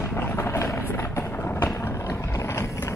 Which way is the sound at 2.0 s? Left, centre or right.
Left.